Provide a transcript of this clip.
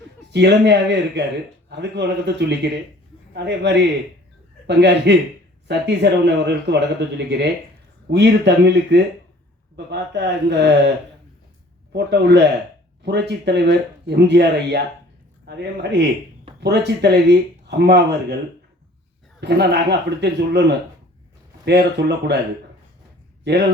இளமையாகவே இருக்கார். அதுக்கு வணக்கத்தை சொல்லிக்கிறேன். அதே மாதிரி பங்காளி சதீசரவன் அவர்களுக்கு வணக்கத்தை சொல்லிக்கிறேன். உயிர் தமிழுக்கு இப்போ பார்த்தா இந்த போட்டோ உள்ள புரட்சி தலைவர் எம்ஜிஆர் ஐயா, அதே மாதிரி புரட்சி தலைவி அம்மா அவர்கள். ஏன்னா நாங்கள் அப்படித்தான் சொல்லணும், பேரை சொல்லக்கூடாது. ஜெயலலிதா.